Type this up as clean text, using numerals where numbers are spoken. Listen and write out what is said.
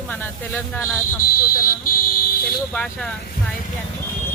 మన తెలంగాణ సంస్కృతులను, తెలుగు భాష సాహిత్యాన్ని.